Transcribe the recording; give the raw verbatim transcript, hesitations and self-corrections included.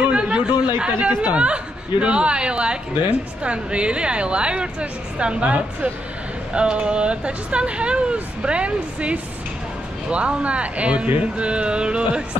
You don't like I don't Tajikistan? Know. No, You don't. I like Then? Tajikistan really. I like Tajikistan, but uh, Tajikistan has brands is Walna and uh, Rolex.